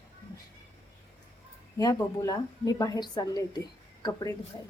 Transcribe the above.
ह्या बबूला मी बाहेर चालले होते कपडे धुवायला.